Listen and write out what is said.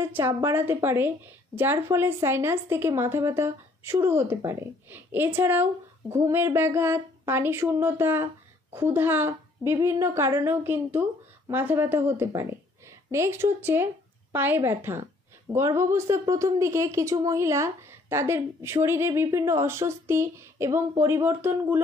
চাপ বাড়াতে পারে, যার ফলে সাইনাস থেকে মাথা ব্যথা শুরু হতে পারে। এছাড়াও ঘুমের ব্যাঘাত, পানি শূন্যতা, ক্ষুধা বিভিন্ন কারণেও কিন্তু মাথা ব্যথা হতে পারে। নেক্সট হচ্ছে পায়ে ব্যথা। গর্ভাবস্থার প্রথম দিকে কিছু মহিলা তাদের শরীরে বিভিন্ন অস্বস্তি এবং পরিবর্তনগুলো।